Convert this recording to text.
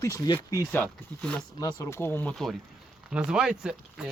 Фактично як 50, тільки на 40-му моторі. Називається.